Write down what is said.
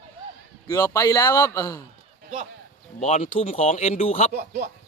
เกือบไปแล้วครับ บอลทุ่มของเอ็นดูครับ